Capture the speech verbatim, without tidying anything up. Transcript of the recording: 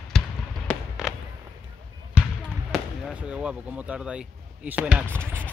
Mira eso qué guapo, cómo tarda ahí. Y suena.